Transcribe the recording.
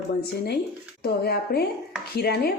બનશે નહીં. તો હવે આપણે ખીરાને